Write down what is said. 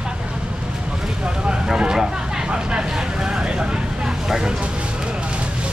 也无啦，来个。